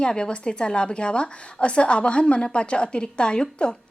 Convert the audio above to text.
या व्यवस्थेचा लाभ घ्यावा, असं आवाहन मनपाच्या अतिरिक्त आयुक्त.